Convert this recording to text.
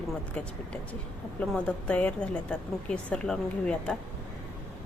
मोदकाच्या पिठाची. आपलं मोदक तयार झाले, तर आपण केसर लावून घेऊया आता.